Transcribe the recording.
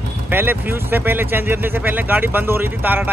पहले फ्यूज से पहले चेंज करने से पहले गाड़ी बंद हो रही थी, तार हटा।